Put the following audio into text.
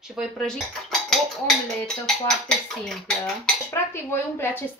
Și voi prăji o omletă foarte simplă. Deci, practic, voi umple acest